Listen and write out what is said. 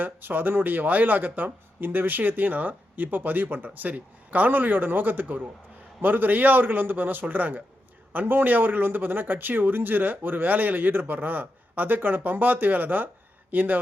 So அதனுடைய வாயிலாகத்தான் இந்த விஷயத்தையும் நான் இப்போ பதிவு பண்ணுறேன். சரி, காணொலியோட நோக்கத்துக்கு வருவோம். மருத்துவர் ஐயா அவர்கள் வந்து பார்த்தீங்கன்னா சொல்கிறாங்க, அன்புமணி அவர்கள் வந்து பார்த்தீங்கன்னா கட்சியை உறிஞ்சிற ஒரு வேலையில் ஈடுபடுறான், அதுக்கான பம்பாத்து வேலை தான் இந்த.